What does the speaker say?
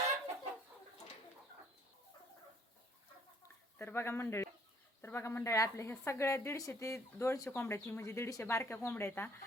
तर बघा मंडळी, आपल्या ह्या सगळ्या 150 ते 200 कोंबड्या, ती म्हणजे 150 बारक्या कोंबड्या आहेत.